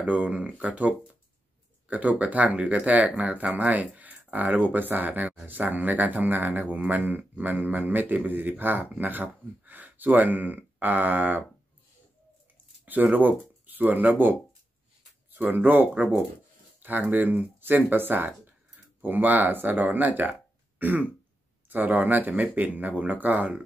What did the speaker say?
โดนกระทบ กระทั่งหรือกระแทกนะทำให้ระบบประสาทนะสั่งในการทำงานนะผมมันไม่เต็มประสิทธิภาพนะครับ ส่วนโรคระบบทางเดินเส้นประสาท ผมว่าซาดอนน่าจะไม่เป็นนะผมแล้วก็